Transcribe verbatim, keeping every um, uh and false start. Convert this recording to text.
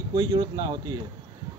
कोई ज़रूरत ना होती है।